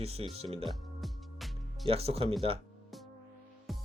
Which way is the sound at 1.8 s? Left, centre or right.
Right.